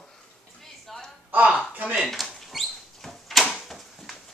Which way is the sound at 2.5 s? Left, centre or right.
Centre.